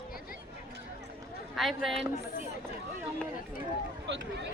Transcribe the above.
Hi friends.